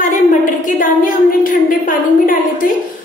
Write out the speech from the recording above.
हमारे मटर के दाने हमने ठंडे पानी में डाले थे।